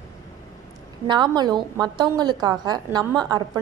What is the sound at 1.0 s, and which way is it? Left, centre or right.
A woman's voice, centre.